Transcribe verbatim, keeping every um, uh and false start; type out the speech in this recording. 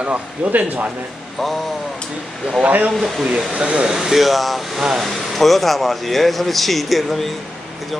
油电船呢？哦。啊，彼拢足贵的。对啊。哎。 Toyota 嘛是彼啥物气垫啥物彼种。